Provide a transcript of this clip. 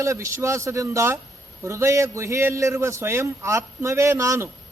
ವಿಶ್ವಾಸದಿಂದ ಹೃದಯ ಗುಹೆಯಲ್ಲಿರುವ ಸ್ವಯಂ ಆತ್ಮವೇ ನಾನು.